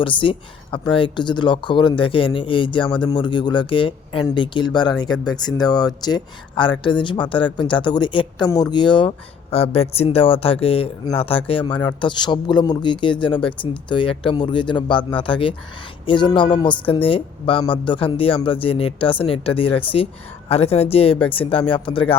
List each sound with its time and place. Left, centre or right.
0.0 s speech: left